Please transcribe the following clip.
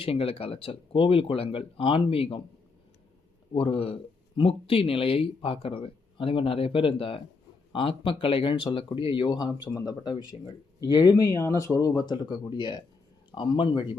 விஷயங்களுக்கு அலைச்சல், கோவில் குளங்கள், ஆன்மீகம், ஒரு முக்தி நிலையை பார்க்கறது. அதே மாதிரி நிறைய பேர் இந்த ஆத்மக்கலைகள்னு சொல்லக்கூடிய யோகம் சம்மந்தப்பட்ட விஷயங்கள், எளிமையான ஸ்வரூபத்தில் இருக்கக்கூடிய அம்மன் வழிபாடு.